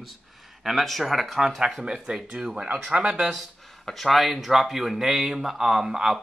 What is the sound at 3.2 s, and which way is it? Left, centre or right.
Speech, centre.